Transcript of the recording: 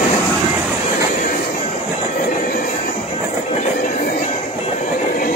(no speech)